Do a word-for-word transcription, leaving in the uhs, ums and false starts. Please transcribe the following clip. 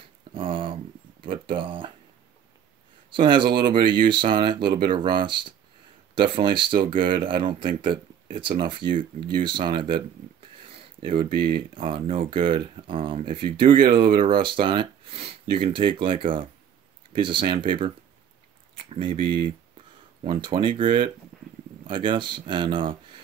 Um, but uh, so it has a little bit of use on it, a little bit of rust. Definitely still good. I don't think that it's enough use on it that it would be uh, no good. Um, if you do get a little bit of rust on it, you can take like a piece of sandpaper, maybe one twenty grit, I guess, and uh,